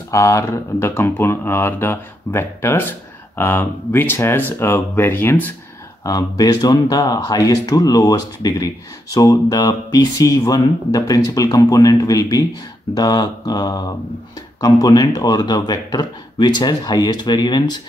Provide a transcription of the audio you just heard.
Are the component are the vectors which has a variance based on the highest to lowest degree. So the PC1, the principal component, will be the component or the vector which has highest variance.